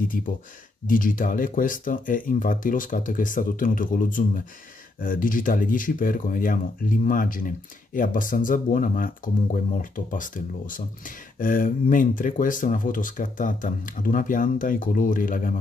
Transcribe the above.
Di tipo digitale. Questo è infatti lo scatto che è stato ottenuto con lo zoom digitale 10x. Come vediamo, l'immagine è abbastanza buona, ma comunque molto pastellosa. Mentre questa è una foto scattata ad una pianta, i colori e la gamma.